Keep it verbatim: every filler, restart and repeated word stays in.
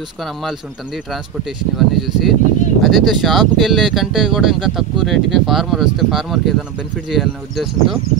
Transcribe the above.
చూసుకొని అమ్మాల్సి ఉంటుంది, ట్రాన్స్పోర్టేషన్ ఇవన్నీ చూసి. అదైతే షాప్కి వెళ్ళే కంటే కూడా ఇంకా తక్కువ రేటుకే ఫార్మర్ వస్తే ఫార్మర్కి ఏదైనా బెనిఫిట్ చేయాలనే ఉద్దేశంతో.